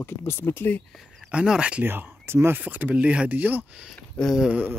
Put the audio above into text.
كي تبسمت لي أنا رحت ليها تما، فقت باللي هديه.